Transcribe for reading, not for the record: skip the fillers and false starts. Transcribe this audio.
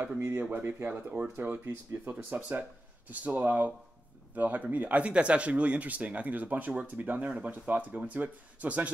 Hypermedia Web API, let the auditorily piece be a filter subset to still allow the hypermedia. I think that's actually really interesting. I think there's a bunch of work to be done there and a bunch of thought to go into it. So essentially,